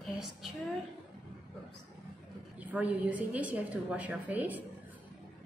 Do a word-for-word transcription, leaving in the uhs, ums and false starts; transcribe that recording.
Texture. Oops. Before you using this, you have to wash your face.